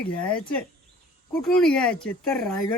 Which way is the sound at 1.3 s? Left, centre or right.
Centre.